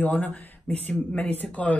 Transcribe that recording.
Ono, mislim, meni se koža.